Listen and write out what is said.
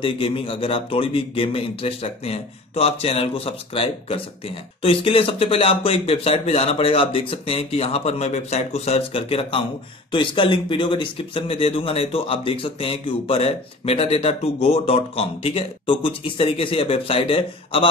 Gaming, अगर आप थोड़ी भी गेम में इंटरेस्ट रखते हैं तो आप चैनल को सब्सक्राइब कर सकते हैं। तो इसके लिए सबसे पहले आपको एक वेबसाइट पे जाना पड़ेगा। आप देख सकते हैं कि यहाँ पर मैं वेबसाइट को सर्च करके रखा हूँ, तो इसका लिंक वीडियो के डिस्क्रिप्शन में दे दूंगा, नहीं तो आप देख सकते हैं कि ऊपर है metadata2go.com, ठीक है। तो कुछ इस तरीके से यह वेबसाइट है। अब